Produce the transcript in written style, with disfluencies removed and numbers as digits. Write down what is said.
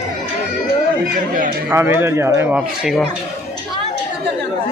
हम इधर जा रहे हैं वापसी को।